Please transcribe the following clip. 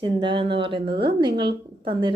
ചിന്ത എന്ന് പറയുന്നത് നിങ്ങൾ തന്നിരുന്ന.